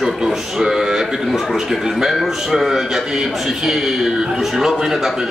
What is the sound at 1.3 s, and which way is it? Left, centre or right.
A man's voice, centre.